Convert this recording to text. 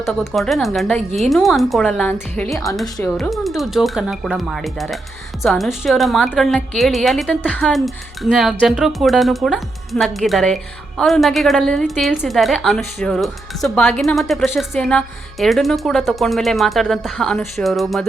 ತೆಗೆದುಕೊಂಡ್ರೆ ನನ್ನ ಗಂಡ ಏನೂ ಅಂದ್ಕೊಳ್ಳಲ್ಲ ಅಂತ ಹೇಳಿ ಅನುಶ್ರೀ ಅವರು ಒಂದು ಜೋಕನ್ನು ಕೂಡ ಮಾಡಿದ್ದಾರೆ. ಸೊ ಅನುಶ್ರೀ ಅವರ ಮಾತುಗಳನ್ನ ಕೇಳಿ ಅಲ್ಲಿದ್ದಂತಹ ಜನರು ಕೂಡ ನಗ್ಗಿದ್ದಾರೆ. ಅವರು ನಗೆಗಳಲ್ಲಿ ತೇಲ್ಸಿದ್ದಾರೆ ಅನುಶ್ರೀ ಅವರು. ಸೊ ಬಾಗಿನ ಮತ್ತು ಪ್ರಶಸ್ತಿಯನ್ನು ಎರಡನ್ನೂ ಕೂಡ ತಗೊಂಡ್ಮೇಲೆ ಮಾತಾಡಿದಂತಹ ಅನುಶ್ರೀ ಅವರು.